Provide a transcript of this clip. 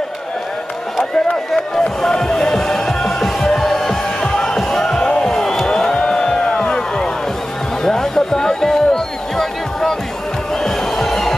A teraz Janko Tajfel.